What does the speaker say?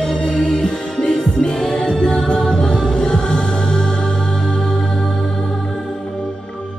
Бессмертного полка.